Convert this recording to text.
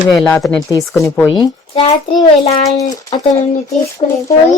వేళ అతనిని తీసుకుని పోయి. రాత్రి వేళ ఆయన అతనిని తీసుకుని పోయి.